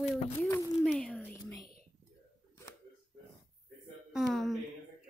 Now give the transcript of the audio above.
Will you marry me?